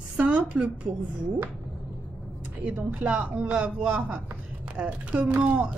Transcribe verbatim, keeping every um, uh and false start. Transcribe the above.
Simple pour vous. Et donc là, on va voir euh, comment.